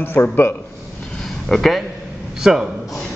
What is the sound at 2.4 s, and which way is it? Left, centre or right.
Speech, centre.